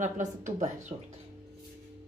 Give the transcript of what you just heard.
आपला असं तूप बाहेर सोडतोय.